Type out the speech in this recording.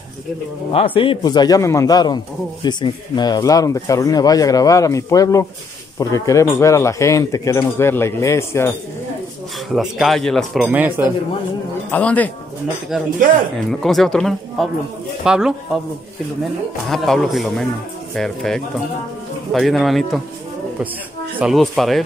Ah, sí, pues de allá me mandaron. Dicen, me hablaron de Carolina, vaya a grabar a mi pueblo porque queremos ver a la gente, queremos ver la iglesia, las calles, las promesas. ¿A dónde? En Norte Carolina. ¿Cómo se llama tu hermano? Pablo. ¿Pablo? Pablo Filomeno. Ah, Pablo Filomeno. Perfecto. Está bien, hermanito. Pues saludos para él.